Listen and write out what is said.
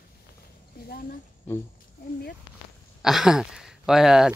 Chị Lan á? Ừ. Em biết. À, coi.